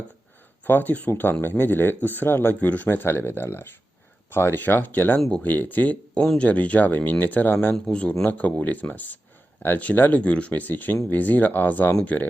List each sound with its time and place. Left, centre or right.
0.6 s speech: left